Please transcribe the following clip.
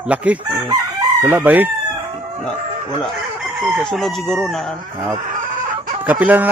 Laki. Wala ba eh? Na, wala. So, sa sunod siguro na ano. Kapila na.